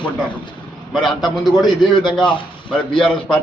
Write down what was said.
మరి అంతకుముందు కూడా ఇదే విధంగా మరి బీఆర్ఎస్ పార్టీ.